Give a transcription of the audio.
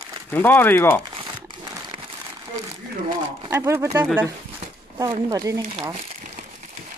挺大的一个。叫鱼什么？哎，不是不是，待会儿你把这那个啥。